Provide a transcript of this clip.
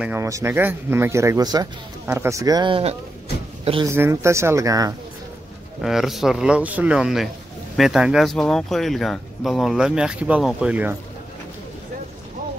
Mashinaga nima kerak bo'lsa, orqasiga rezina tashalgan, ressorlar усиленный, metan gaz balon qo'yilgan, balonlar мягкий balon qo'yilgan.